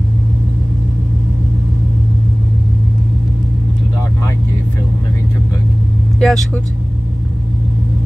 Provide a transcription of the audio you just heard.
Moeten we daar Mike filmen? Dat vind ik ook leuk. Ja, is goed.